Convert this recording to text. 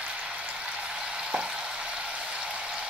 (no speech)